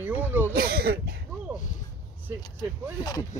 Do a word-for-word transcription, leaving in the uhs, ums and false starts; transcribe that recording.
Uno, dos, tres. No, se, se puede.